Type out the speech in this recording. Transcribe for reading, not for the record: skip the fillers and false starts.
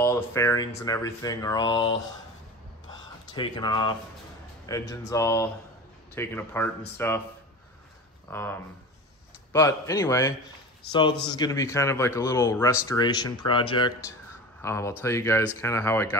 All the fairings and everything are all taken off. Engine's all taken apart and stuff. But anyway, so this is going to be kind of like a little restoration project. I'll tell you guys kind of how I got.